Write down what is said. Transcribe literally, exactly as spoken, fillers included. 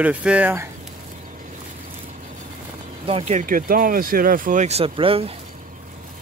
Le faire dans quelques temps parce que là, il faudrait que ça pleuve.